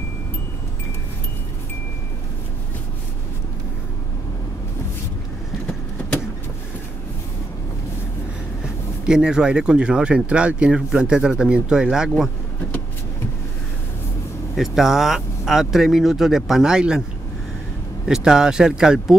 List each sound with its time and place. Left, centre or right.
9.0 s speech: centre
14.6 s speech: centre
18.0 s speech: centre